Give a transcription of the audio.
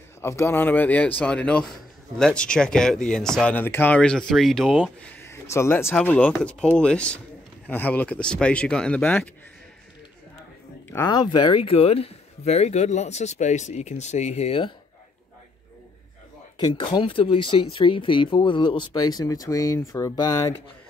I've gone on about the outside enough. Let's check out the inside. Now the car is a three-door, so let's have a look. Let's pull this and have a look at the space you got in the back. Ah, very good. Very good. Lots of space that you can see here. Can comfortably seat three people with a little space in between for a bag.